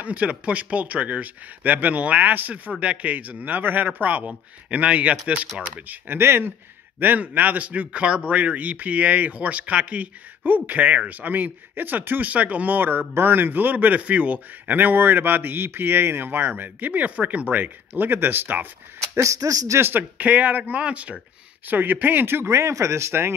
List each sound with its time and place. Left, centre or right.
0.0 s a man's voice: right
6.0 s speech: right
7.0 s a man's voice: right
12.3 s a man's voice: right
19.1 s speech: right
19.8 s a man's voice: right
21.6 s speech: right
22.5 s speech: right